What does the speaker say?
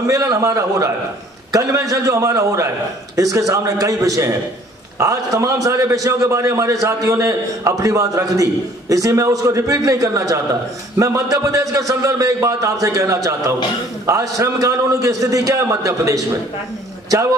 सम्मेलन हमारा हो रहा है, कन्वेंशन जो हमारा हो रहा है, इसके सामने कई विषय हैं। आज तमाम सारे विषयों के बारे में हमारे साथियों ने अपनी बात रख दी, इसी मैं उसको रिपीट नहीं करना चाहता। मैं मध्य प्रदेश के संदर्भ में एक बात आपसे कहना चाहता हूं। आज श्रम कानूनों की स्थिति क्या है मध्य प्रदेश में, चाहे वो